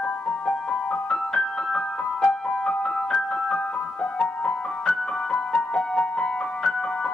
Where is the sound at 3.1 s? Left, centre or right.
Left.